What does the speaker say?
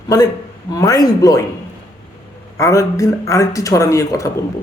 মানে mind blowing. আর একদিন আরেকটি ছড়া নিয়ে কথা বলবো।